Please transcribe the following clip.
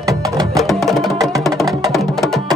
(no speech)